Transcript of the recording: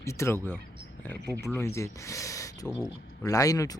있더라고요. 예, 뭐 물론 이제 좀 라인을